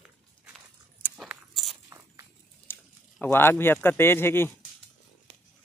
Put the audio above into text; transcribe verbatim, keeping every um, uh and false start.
अब आग भी अतका तेज है कि।